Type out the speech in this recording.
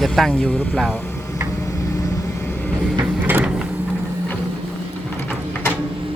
จะตั้งอยู่หรือเปล่า